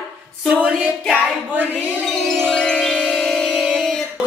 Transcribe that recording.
Sulit kay Bulilit!